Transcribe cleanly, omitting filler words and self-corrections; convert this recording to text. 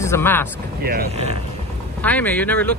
This is a mask. Yeah. Jaime, you never looked.